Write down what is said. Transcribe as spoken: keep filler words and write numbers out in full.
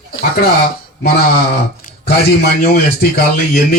అక్కడ మన కాజీమాన్యం, ST colony ఇవన్నీ.